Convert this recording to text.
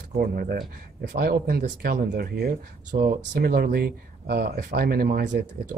corner there. If I open this calendar here, so similarly, if I minimize it, it